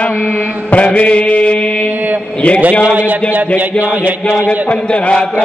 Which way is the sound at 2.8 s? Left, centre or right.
Right.